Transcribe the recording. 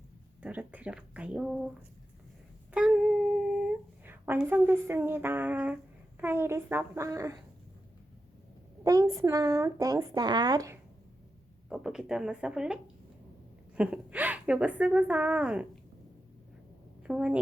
떨어뜨려 볼까요? 짠! 완성됐습니다. 파이리 써봐. Thanks, Mom. Thanks, Dad. 꼬부기도 한번 써볼래? 요거 쓰고선 부모님.